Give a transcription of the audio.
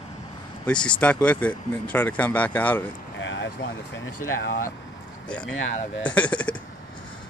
At least you stuck with it and didn't try to come back out of it. Yeah, I just wanted to finish it out. Get me out of it.